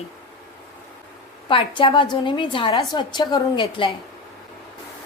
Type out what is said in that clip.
पाठच्या बाजूने मी झारा स्वच्छ करून घेतलाय.